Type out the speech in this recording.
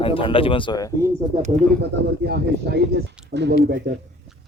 आणि थंडाची पण सोय आहे. टीम सध्या प्रगतीपथावरती आहे. शाहीदने अनुभवी बॅटर.